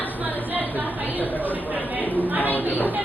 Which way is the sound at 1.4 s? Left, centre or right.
Right.